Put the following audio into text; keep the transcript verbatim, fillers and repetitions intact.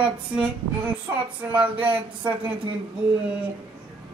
Sòti, m sòti m al dèyè sè Trintrin pou ou.